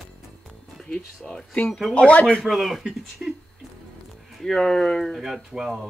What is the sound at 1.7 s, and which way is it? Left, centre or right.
Speech, centre.